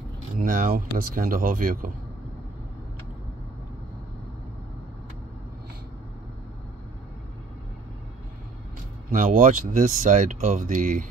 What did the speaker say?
And now let's scan the whole vehicle. Now watch this side of the